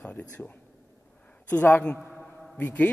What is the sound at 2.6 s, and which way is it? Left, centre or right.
Speech, left.